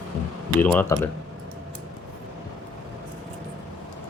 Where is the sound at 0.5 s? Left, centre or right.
Centre.